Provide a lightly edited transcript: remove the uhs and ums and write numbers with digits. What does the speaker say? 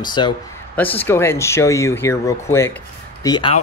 So let's just go ahead and show you here real quick the